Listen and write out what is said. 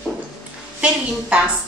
Per l'impasto.